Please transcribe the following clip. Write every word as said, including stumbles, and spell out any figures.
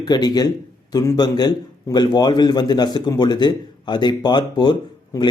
நெருக்கடிகள், துன்பங்கள் உங்கள் வாழ்வில் வந்து நசுக்கும் பொழுது அதை பார்ப்போர் உங்களை.